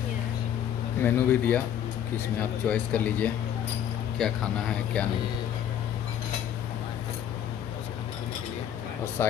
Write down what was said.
मेनू भी दिया कि इसमें आप चॉइस कर लीजिए क्या खाना है क्या नहीं। कुछ खाने पीने के लिए। और साइड।